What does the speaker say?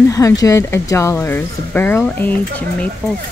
$100. Barrel aged maple